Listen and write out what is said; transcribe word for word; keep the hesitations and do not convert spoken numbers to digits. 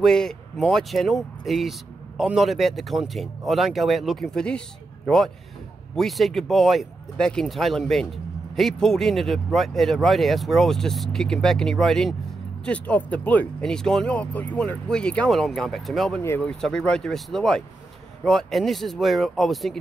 Where my channel is, I'm not about the content. I don't go out looking for this, right? We said goodbye back in Tailem Bend. He pulled in at a, at a roadhouse where I was just kicking back, and he rode in just off the blue. And he's gone, oh, you want to, where you going? I'm going back to Melbourne. Yeah, well, so we rode the rest of the way, right? And this is where I was thinking.